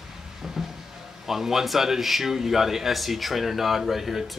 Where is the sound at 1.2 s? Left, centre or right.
Centre.